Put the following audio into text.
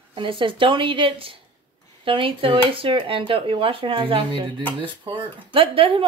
And it says, don't eat it. Don't eat the oyster, and don't you wash your hands after. Do you need me to do this part? Let him.